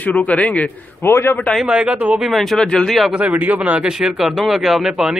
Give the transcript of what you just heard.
शुरू करेंगे। वो जब टाइम आएगा तो वो भी मैं इंशाल्लाह जल्दी आपके साथ वीडियो बना के शेयर कर दूंगा कि आपने पानी।